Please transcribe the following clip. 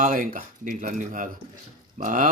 ఇంకా దీంట్లో అన్ని బాగా బాగా.